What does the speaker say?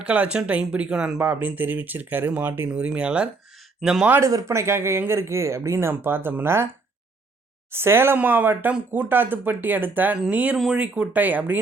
நாட்களாச்சும் time பிடிக்கும் நண்பா அப்படின்னு தெரிவிச்சிருக்காரு மாட்டின் உரிமையாளர். இந்த மாடு விற்பனைக்காக எங்கே இருக்குது அப்படின்னு நம்ம பார்த்தோம்னா, சேலம் மாவட்டம் கூட்டாத்துப்பட்டி அடுத்த நீர்மூழ்கிக்குட்டை அப்படின்னு.